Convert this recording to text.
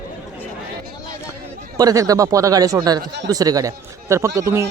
परत एकदा बापू आता गाड्या सोडणार आहेत, दुसऱ्या गाड्या. तर फक्त तुम्ही.